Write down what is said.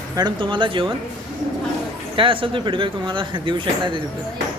Madam, तुम्हाला जेवण काय असेल तो फीडबॅक तुम्हाला देऊ शकता त्याच्याबद्दल?